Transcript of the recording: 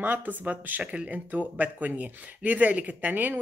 ما تزبط بالشكل اللي أنتم بدكم اياه. لذلك التنين.